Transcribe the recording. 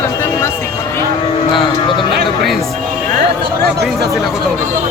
না, প্রথম দিন তো প্রিন্স, প্রিন্স আছিল প্রথম দিন।